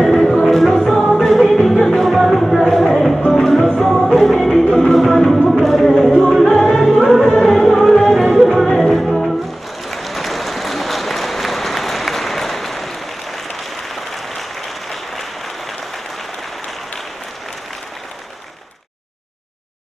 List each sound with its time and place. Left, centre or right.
0.0 s music: centre
0.9 s music: centre
1.2 s music: centre
9.8 s applause: centre
13.9 s applause: centre